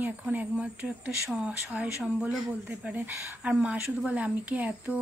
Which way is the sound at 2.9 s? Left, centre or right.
Right.